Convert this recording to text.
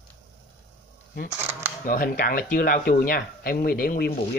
Ngoại hình cần là chưa lau chùi nha, em để nguyên bụi.